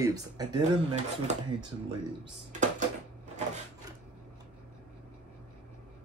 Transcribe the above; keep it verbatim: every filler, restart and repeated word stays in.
Leaves. I did a mix with painted leaves.